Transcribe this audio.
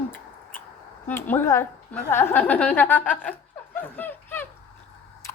มือใครมือใคร